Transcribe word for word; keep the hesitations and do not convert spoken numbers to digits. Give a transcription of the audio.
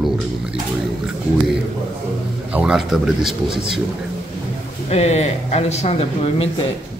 Come dico io, per cui ha un'alta predisposizione. Eh, Alessandra probabilmente.